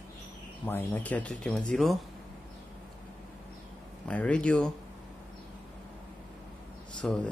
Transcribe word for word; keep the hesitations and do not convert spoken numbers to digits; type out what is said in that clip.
My Nokia three three one zero, my radio. So.